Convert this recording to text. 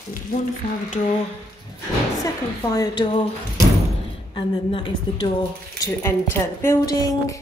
One fire door, second fire door, and then that is the door to enter the building.